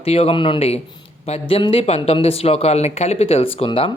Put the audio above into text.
యోగం నుండి 18, 19 శ్లోకాలని కలిపి తెలుసుకుందాం.